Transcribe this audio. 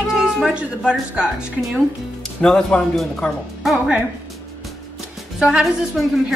Taste much of the butterscotch, can you? No, that's why I'm doing the caramel. Oh, okay. So how does this one compare?